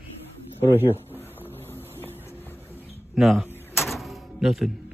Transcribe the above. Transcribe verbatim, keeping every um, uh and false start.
What about here? Nah. Nothing.